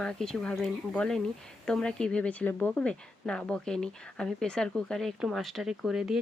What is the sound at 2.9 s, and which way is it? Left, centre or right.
Speech, left.